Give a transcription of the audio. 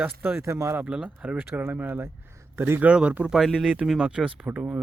जास्त इथे माल आपल्याला हार्वेस्ट करायला मिळाला आहे. तरी गळ भरपूर पाहिलेली तुम्ही मागच्या वेळेस फोटो.